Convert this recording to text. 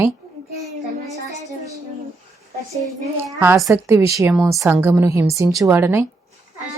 ఆసక్తి విషయము సంఘమును హింసించువాడనై.